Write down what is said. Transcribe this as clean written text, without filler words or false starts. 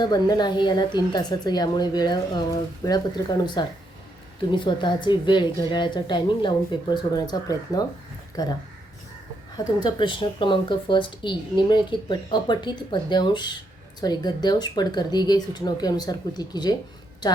बंधन आहे याला 3 तासाचं. यामुळे वेळापत्रकानुसार तुम्ही स्वतःचे वेळ, घड्याळाचा टायमिंग लावून पेपर सोडवण्याचा प्रयत्न करा. हा तुमचा प्रश्न क्रमांक फर्स्ट ई. निम्नलिखित अपठित पद्यांश, सॉरी, गद्यांश पढ़कर दी गई सूचनाओं के अनुसार कृति कीजिए. चार.